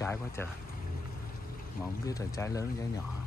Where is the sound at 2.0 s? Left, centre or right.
Centre.